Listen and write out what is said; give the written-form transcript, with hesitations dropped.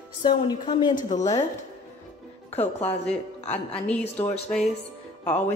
So when you come in to the left, coat closet, I need storage space. I always